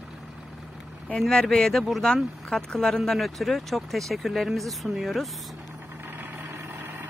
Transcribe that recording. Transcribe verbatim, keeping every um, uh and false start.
Enver Bey'e de buradan katkılarından ötürü çok teşekkürlerimizi sunuyoruz.